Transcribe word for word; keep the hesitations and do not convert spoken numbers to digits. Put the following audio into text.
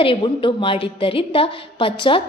ಉಂಟು ಮಾಡಿದ್ದರಿಂದ ಪಶ್ಚಾತ್ತಾಪ.